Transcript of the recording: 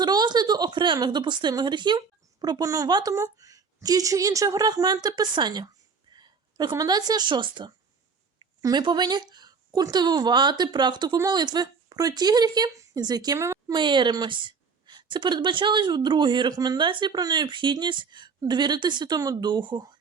Розгляду окремих допустимих гріхів пропонуватиму ті чи інші фрагменти писання. Рекомендація шоста. Ми повинні культивувати практику молитви про ті гріхи, з якими миримось. Це передбачалось в другій рекомендації про необхідність довірити Святому Духу.